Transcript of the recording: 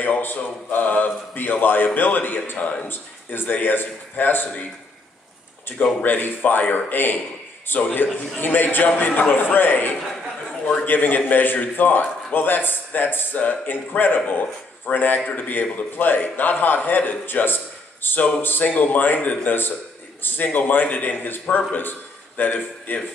Also be a liability at times is that he has the capacity to go ready, fire, aim. So he may jump into a fray before giving it measured thought. Well, that's incredible for an actor to be able to play. Not hot-headed, just so single-minded in his purpose that if